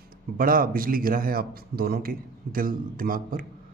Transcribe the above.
बड़ा बिजली गिरा है आप दोनों के दिल दिमाग पर।